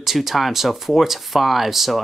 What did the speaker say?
2 times, so 4 to 5. So